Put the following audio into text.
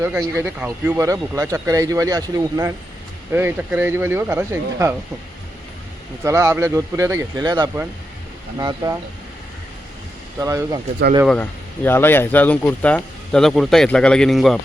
कारण की काही ते खाऊ पिऊ बरं, भुकला चक्कर यायची वाली अशी उठणार. ए चक्कर यायची वाली हो खरंच एकदा. चला, आपल्या जोधपुरी आता घेतलेल्या आहेत आपण. आणि आता चला, येऊ सांगते चालू आहे बघा. याला यायचा अजून कुर्ता, त्याचा कुर्ता घेतला का लगे निघू आपण.